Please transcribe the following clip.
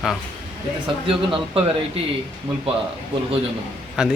ಇತ್ತೆ ಸದ್ಯೋಗ ನಲ್ಪ ವೆರೈಟಿ ಮುಲ್ಪ ಪೂರ ತೋಜೊಂದು. ಅಂದ್.